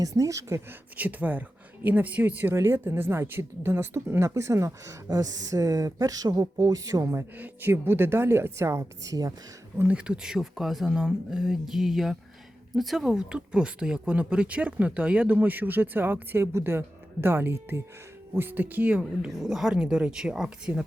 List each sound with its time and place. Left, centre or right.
0.0 s a woman's voice: right
0.7 s speech: right
7.3 s speech: right
9.7 s speech: centre
19.3 s speech: centre